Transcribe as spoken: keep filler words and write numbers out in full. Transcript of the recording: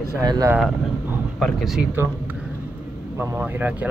Esa es la un parquecito. Vamos a ir aquí a